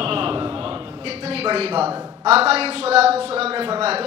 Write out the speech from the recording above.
इतनी बड़ी इबादत। आका अलैहिस्सलाम ने फरमाया।